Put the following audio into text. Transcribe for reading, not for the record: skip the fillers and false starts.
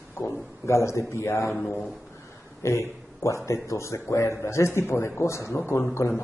Con galas de piano, cuartetos de cuerdas, ese tipo de cosas, ¿no? Con la